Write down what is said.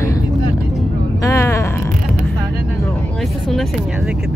Ah, no, esta es una señal de que